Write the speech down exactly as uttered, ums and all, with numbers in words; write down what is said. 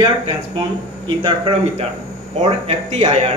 Transform interferometer or F T I R.